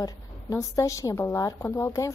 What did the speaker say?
Não se deixem abalar quando alguém.